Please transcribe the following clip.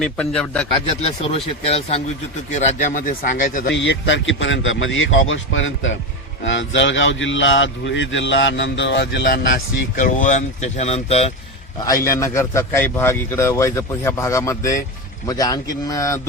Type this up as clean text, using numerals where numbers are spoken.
मी पंजाब राज्यातल्या सर्व शेतकऱ्याला सांगू इच्छितो की राज्यामध्ये सांगायचं झालं, 1 तारखेपर्यंत म्हणजे 1 ऑगस्ट पर्यंत जळगाव जिल्हा, धुळे जिल्हा, नंदुरबार जिल्हा, नाशिक, कळवण, त्याच्यानंतर अहिल्यानगरचा काही भाग, इकडं वैजापूर ह्या भागामध्ये म्हणजे आणखीन.